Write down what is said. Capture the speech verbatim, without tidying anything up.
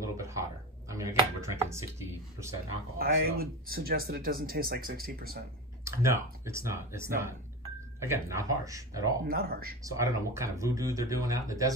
Little bit hotter. I mean, again, we're drinking sixty percent alcohol. so. I would suggest that it doesn't taste like sixty percent. No, it's not. It's No. not. Again, not harsh at all. Not harsh. So I don't know what kind of voodoo they're doing out in the desert.